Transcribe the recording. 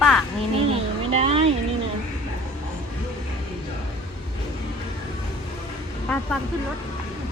ปากนี่นี่นี่ ไม่ได้นี่นะ ปาปาขึ้นรถ.